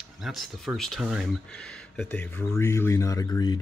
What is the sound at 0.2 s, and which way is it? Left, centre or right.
Speech, centre.